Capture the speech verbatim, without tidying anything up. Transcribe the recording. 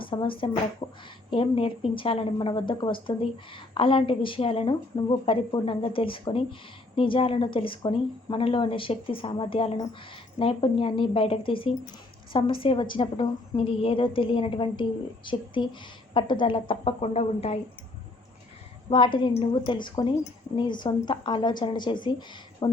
సమస్య మనకు ఏం నేర్పించాలని మన వద్దకు వస్తుంది, అలాంటి విషయాలను నువ్వు పరిపూర్ణంగా తెలుసుకొని, నిజాలను తెలుసుకొని, మనలోని శక్తి సామర్థ్యాలను, నైపుణ్యాన్ని బయటకు తీసి, సమస్య వచ్చినప్పుడు మీరు ఏదో తెలియనటువంటి శక్తి, పట్టుదల తప్పకుండా ఉంటాయి. వాటిని నువ్వు తెలుసుకొని నీ సొంత ఆలోచనలు చేసి.